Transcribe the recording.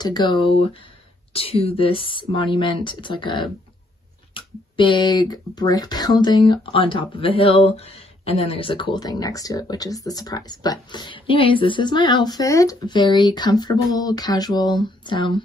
to go to this monument. It's like a big brick building on top of a hill, and then there's a cool thing next to it, which is the surprise. But anyways, this is my outfit. Very comfortable, casual. So.